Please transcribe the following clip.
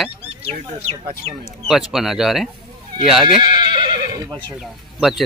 Rate इसका 55,000। 55,000 है। ये आगे? ये बछड़ा। बच्चे।